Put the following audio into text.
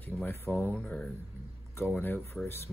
My phone or going out for a smoke.